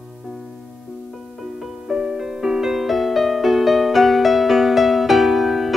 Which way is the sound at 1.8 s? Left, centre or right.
Centre.